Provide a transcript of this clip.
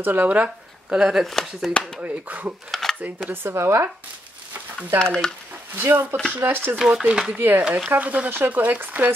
To Laura Galaretka się zainteresowała. Dalej. Wzięłam po 13 zł dwie kawy do naszego ekspresu.